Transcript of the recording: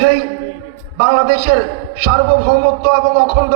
সেই বাংলাদেশের সার্বভৌমত্ব এবং অখণ্ড।